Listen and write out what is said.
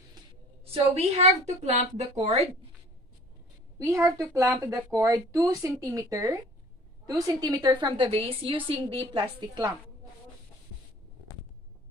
So we have to clamp the cord. We have to clamp the cord 2 centimeter, 2 centimeter from the base using the plastic clamp.